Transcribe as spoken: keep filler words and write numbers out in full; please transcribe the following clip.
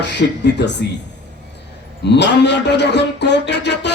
Chargesheet দিতেছি। মামলাটা যখন কোর্টে যেত।